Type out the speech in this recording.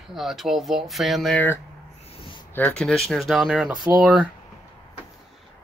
12-volt fan there. Air conditioner's down there on the floor.